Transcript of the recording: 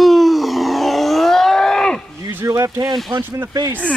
Use your left hand, punch him in the face.